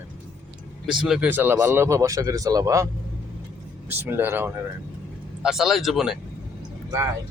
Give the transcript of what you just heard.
বিসমিল্লাহ করে চালাবা, আল্লাহর উপর ভরসা করে চালাবা। হ্যাঁ? বিসমিল্লাহির রহমানির রহিম। আর চালাই জীবনে? না।